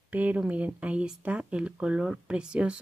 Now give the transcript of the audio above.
Pero miren, ahí está el color precioso.